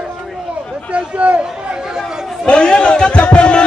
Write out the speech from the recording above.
Boye na kati ya.